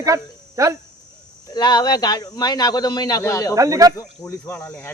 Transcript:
નીકળ, ચાલ. લા હવે મહી નાખો તો મહી નાખો, લ્યો. ચાલ નીકળ. પોલીસ વાળા લે.